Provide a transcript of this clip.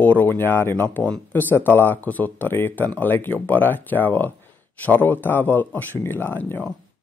Forró nyári napon összetalálkozott a réten a legjobb barátjával, Saroltával, a süni lánnyal.